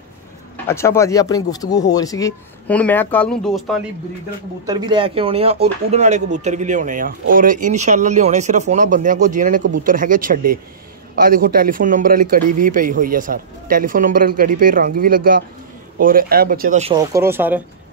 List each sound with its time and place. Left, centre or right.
0.7 s speech: centre
4.6 s a man's voice: centre
16.9 s speech: centre